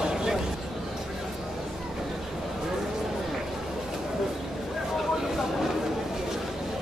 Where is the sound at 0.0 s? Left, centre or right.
Right.